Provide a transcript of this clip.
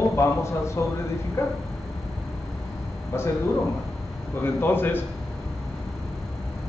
Vamos a sobreedificar. Va a ser duro, hermano. Porque entonces